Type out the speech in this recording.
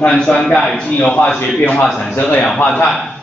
碳酸钙经由化学变化产生二氧化碳。